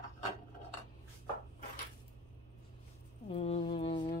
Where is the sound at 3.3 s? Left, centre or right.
Left.